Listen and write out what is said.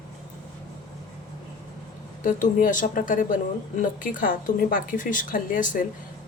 तर तुम्ही अशा प्रकारे बनवून नक्की खा. तुम्ही बाकी फिश खाल्ली असेल.